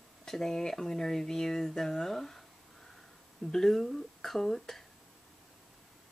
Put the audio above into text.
Today I'm going to review the Blu-Kote.